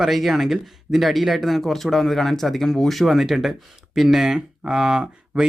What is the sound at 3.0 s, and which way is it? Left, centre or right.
Speech, centre.